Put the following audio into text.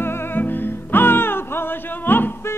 I'll polish 'em off.